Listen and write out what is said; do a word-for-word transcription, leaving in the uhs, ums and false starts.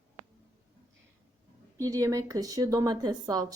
bir yemek kaşığı domates salçası.